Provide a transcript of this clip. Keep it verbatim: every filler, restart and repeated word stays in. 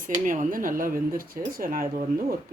சேமியா வந்து நல்லா வெந்துருச்சு. ஸோ நான் இது வந்து ஒரு